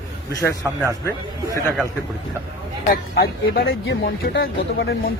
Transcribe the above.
বিষয়ের সামনে আসবে, সেটা কালকে পরীক্ষা। এবারের যে মঞ্চটা গতবারের মঞ্চ।